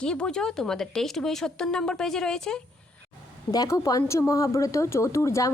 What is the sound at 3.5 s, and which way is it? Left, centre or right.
Speech, left.